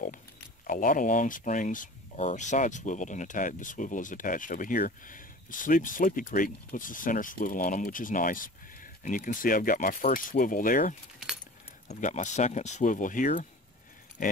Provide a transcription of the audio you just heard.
A lot of long springs are side swiveled and attached. The swivel is attached over here. Sleepy Creek puts the center swivel on them, which is nice. And you can see I've got my first swivel there. I've got my second swivel here.